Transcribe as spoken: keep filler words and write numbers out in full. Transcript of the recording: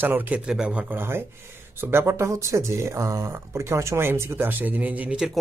বাঁচানোর ক্ষেত্রে ব্যবহার করা হয়। সো ব্যাপারটা হচ্ছে যে পরীক্ষা অনেক সময় এমসিকিউতে আসে যে নিচের।